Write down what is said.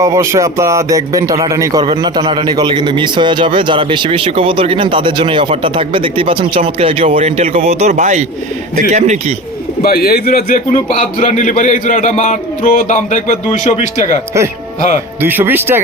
অবশ্যই আপনারা দেখবেন, টানাটানি করবেন না, টানাটানি করলে কিন্তু মিস হয়ে যাবে। যারা বেশি বেশি কবুতর কিনেন তাদের জন্য এই অফারটা থাকবে। দেখতেই পাচ্ছেন চমৎকার একজন ওরিয়েন্টাল কবুতর। ভাই, কেমনি কি? ভাই, এই জোড়া যে কোনো 5 জোড়া নিলে পারি, এই জোড়াটা মাত্র দাম থাকবে 220 টাকা। হ্যাঁ, 220 টাকা।